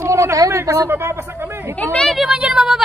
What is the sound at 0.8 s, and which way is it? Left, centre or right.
Speech, right.